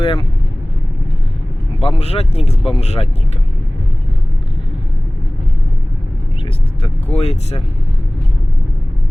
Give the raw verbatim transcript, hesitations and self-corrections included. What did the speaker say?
Бомжатник з бомжатником. Щось тут коїться.